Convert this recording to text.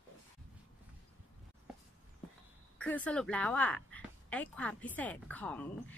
คือสรุปแล้วอ่ะไอ้ความพิเศษของ